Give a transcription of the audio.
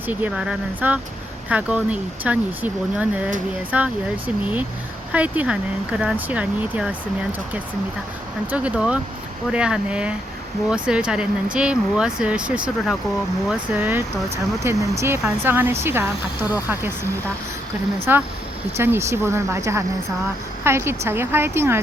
시기 바라면서 다가오는 2025년을 위해서 열심히 화이팅하는 그런 시간이 되었으면 좋겠습니다. 안쪽에도 올해 한 해 무엇을 잘했는지, 무엇을 실수를 하고 무엇을 또 잘못했는지 반성하는 시간 갖도록 하겠습니다. 그러면서 2025년을 맞이하면서 활기차게 화이팅할